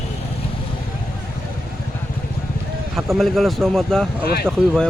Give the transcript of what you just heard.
হাতামালি college চৌমাথা অবস্থা খুবই ভয়াবহ।